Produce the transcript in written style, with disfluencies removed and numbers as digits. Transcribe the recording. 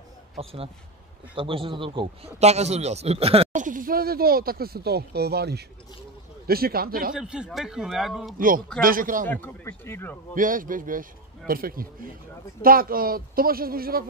Asi ne. Tak budeš se za rukou. Tak, já jsem dělal. Co se to, takhle se to válíš. Jdeš někam teda? Jsem si spěchnu, já jdu Jo, jdeš do krámu. Běž, běž, běž. Perfektní. Tak, Tomáš, můžeš pak.